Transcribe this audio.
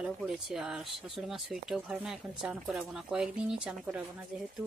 ভালো পড়েছে। আর শাশুড়ি মার শরীরটাও ভালো না, এখন চান করাবো না, কয়েকদিনই চান করাবো না, যেহেতু।